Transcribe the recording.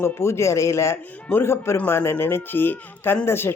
உங்கள் பூஜை அறையில் முருகப்பெருமானை நினச்சி கந்த